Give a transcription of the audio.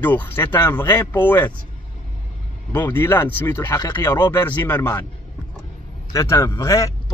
دوخ. C'est un vrai poète. بوب ديلان سميتو الحقيقية روبرت زيمرمان. C'est un vrai.